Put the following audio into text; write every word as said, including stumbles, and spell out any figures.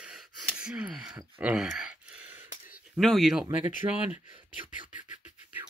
No, you don't, Megatron. Pew, pew, pew, pew, pew, pew.